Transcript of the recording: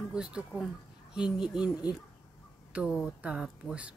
Gusto kong hingiin ito tapos.